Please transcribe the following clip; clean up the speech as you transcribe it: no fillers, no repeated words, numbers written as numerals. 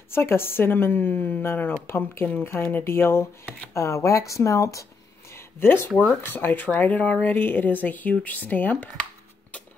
It's like a cinnamon, I don't know, pumpkin kind of deal. Wax melt. This works. I tried it already. It is a huge stamp.